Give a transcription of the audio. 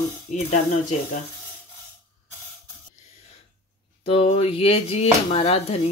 ये डन हो जाएगा। तो ये जी हमारा धनिया।